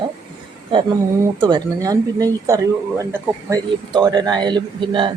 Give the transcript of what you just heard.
കാരണം മൂത്ത് വരണം. ഞാൻ പിന്നെ ഈ കറി വെണ്ടക്ക ഉപ്പേരി തോരനായാലും പിന്നെ.